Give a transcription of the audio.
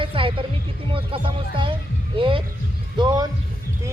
आहे तर मी किती कसा मोजताय? 1, 2, 3.